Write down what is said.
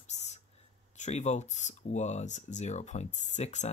3 volts was 0.6